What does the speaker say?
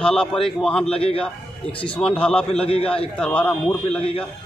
ढाला पर एक वाहन लगेगा, एक सिसवन ढाला पे लगेगा, एक तरवारा मोड़ पे लगेगा।